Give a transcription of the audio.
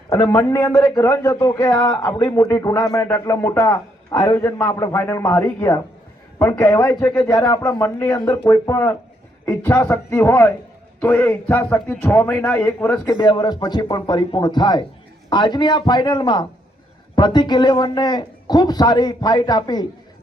અને મનની અંદર એક રંજ હતો કે આ આપણી મોટી ટુર્નામેન્ટ, આટલા મોટા આયોજનમાં આપણે ફાઇનલમાં હારી ગયા. પણ કહેવાય છે કે જ્યારે આપણા મનની અંદર કોઈ પણ ઈચ્છા શક્તિ હોય તો એ ઈચ્છા શક્તિ 6 મહિના, એક વર્ષ કે 2 વર્ષ પછી પણ પરિપૂર્ણ થાય. આજની આ ફાઇનલમાં પ્રતિક ઇલેવનને ખૂબ સારી ફાઇટ આપી.